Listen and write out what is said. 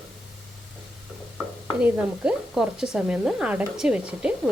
ഇനി ഇത് നമുക്ക് കുറച്ച് സമയം ഒന്ന് അടച്ച് വെച്ചിട്ട്